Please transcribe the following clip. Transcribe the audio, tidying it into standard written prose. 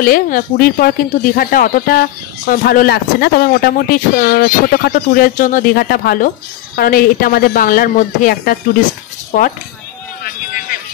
পুরীর পর কিন্তু দীঘাটা অতটা ভালো লাগছে না, তবে মোটামুটি ছোটোখাটো ট্যুরের জন্য দীঘাটা ভালো, কারণ এটা আমাদের বাংলার মধ্যে একটা ট্যুরিস্ট স্পট।